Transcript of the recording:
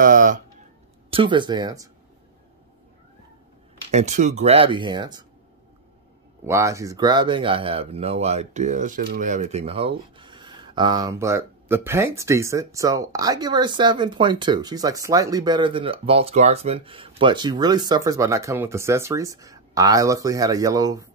Two fist hands and two grabby hands. Why she's grabbing, I have no idea. She doesn't really have anything to hold. But the paint's decent, so I give her a 7.2. She's like slightly better than the Vault's Guardsman, but she really suffers by not coming with accessories. I luckily had a yellow